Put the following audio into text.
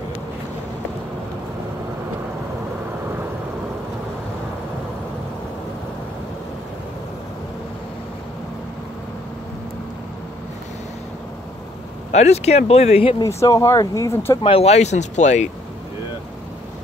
I just can't believe he hit me so hard, he even took my license plate. Yeah.